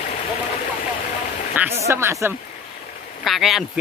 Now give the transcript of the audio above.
Asem asem. Kakean.